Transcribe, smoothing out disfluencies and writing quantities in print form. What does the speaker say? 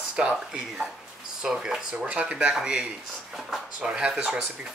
Stop eating it. So good. So we're talking back in the 80s. So I've had this recipe.